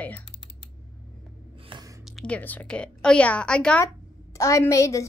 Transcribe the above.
Give it a second. Oh yeah, I made this.